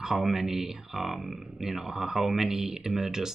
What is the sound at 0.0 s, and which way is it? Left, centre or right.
Speech, centre.